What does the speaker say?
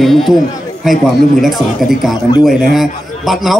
ลูกทุ่งให้ความร่วมมือรักษากติกากันด้วยนะฮะบัตรเหมา